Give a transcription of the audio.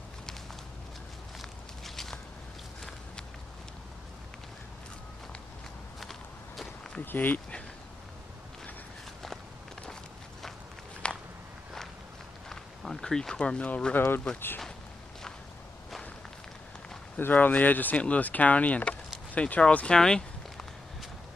The gate on Creekore Mill Road, which is right on the edge of St. Louis County and St. Charles County.